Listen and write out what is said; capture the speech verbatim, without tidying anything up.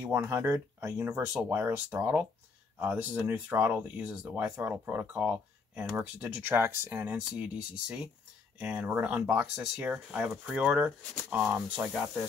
one hundred, a universal wireless throttle. Uh, this is a new throttle that uses the WiThrottle protocol and works with Digitrax and N C D C C. And we're gonna unbox this here. I have a pre-order, um, so I got this.